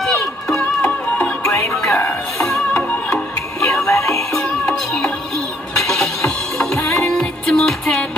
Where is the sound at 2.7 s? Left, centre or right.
Centre.